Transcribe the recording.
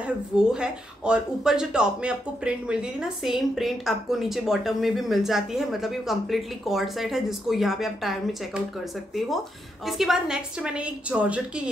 है वो है। और ऊपर जो टॉप में आपको प्रिंट मिलती थी ना, सेम प्रिंट आपको नीचे बॉटम में भी मिल जाती है। मतलब ये completely cord set है जिसको यहाँ पे आप ट्रायल में चेकआउट कर सकते हो। इसके बाद नेक्स्ट मैंने एक जॉर्जेट की।